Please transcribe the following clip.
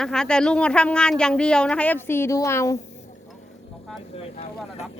นะคะ แต่ลุงมาทำงานอย่างเดียวนะคะ FC ดูเอา เพราะว่าระดับ